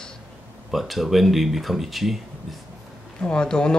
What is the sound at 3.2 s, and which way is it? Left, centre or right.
Speech, centre.